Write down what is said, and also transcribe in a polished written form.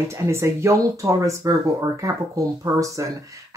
And it's a young Taurus, Virgo, or Capricorn person.